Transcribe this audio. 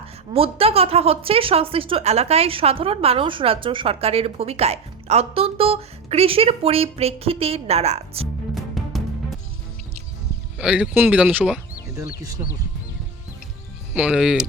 মুদ্রা কথা হচ্ছে, সংশ্লিষ্ট এলাকায় সাধারণ মানুষ রাজ্য সরকারের ভূমিকায় অত্যন্ত কৃষির পরিপ্রেক্ষিতে নারাজ। আর এটা কোন বিধানসভা? এটা হলো কৃষ্ণপুর। মানে।